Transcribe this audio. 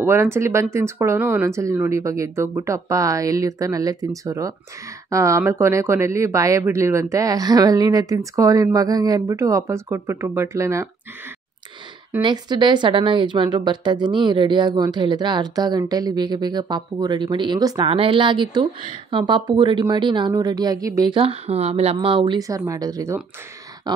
ಒಂದೊಂದ್ಸಲಿ ಬಂದು ತಿನ್ಸ್ಕೊಳ್ಳೋನು, ಒಂದೊಂದ್ಸಲಿ ನೋಡಿ ಇವಾಗ ಎದ್ದೋಗ್ಬಿಟ್ಟು ಅಪ್ಪ ಎಲ್ಲಿರ್ತಾನೆ ಅಲ್ಲೇ ತಿನ್ಸೋರು. ಆಮೇಲೆ ಕೊನೆ ಕೊನೆಯಲ್ಲಿ ಬಾಯೇ ಬಿಡಲಿಲ್ವಂತೆ, ಆಮೇಲೆ ನೀನೇ ತಿನ್ಸ್ಕೊ ನಿನ್ನ ಮಗಂಗೆ ಅಂದ್ಬಿಟ್ಟು ವಾಪಸ್ ಕೊಟ್ಬಿಟ್ರು ಬಟ್ಲನ್ನ. ನೆಕ್ಸ್ಟ್ ಡೇ ಸಡನ್ನಾಗಿ ಯಜಮಾನ್ರು ಬರ್ತಾಯಿದ್ದೀನಿ ರೆಡಿಯಾಗು ಅಂತ ಹೇಳಿದ್ರೆ ಅರ್ಧ ಗಂಟೆಯಲ್ಲಿ ಬೇಗ ಬೇಗ ಪಾಪುಗೂ ರೆಡಿ ಮಾಡಿ, ಹೆಂಗೋ ಸ್ನಾನ ಎಲ್ಲ ಆಗಿತ್ತು, ಪಾಪುಗೂ ರೆಡಿ ಮಾಡಿ ನಾನು ರೆಡಿಯಾಗಿ ಬೇಗ. ಆಮೇಲೆ ಅಮ್ಮ ಹುಳಿ ಸಾರು ಮಾಡಿದ್ರು ಇದು.